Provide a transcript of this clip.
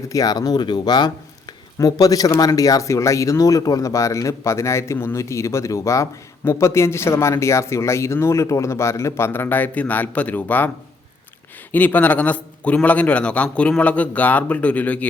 600 രൂപ. 30% DRC ഉള്ള 200 litre കൊള്ളുന്ന ബാരലിന് 10,320 രൂപ. 35% DRC ഉള്ള 200 ലിറ്റർ കൊള്ളുന്ന ബാരലിന് 12,040 രൂപ. ഇനിയിപ്പോൾ നടക്കുന്ന കുരുമുളകിന്റെ വില നോക്കാം. കുരുമുളക് ഗാർബിൾഡ് ഒരു കിലോയ്ക്ക്.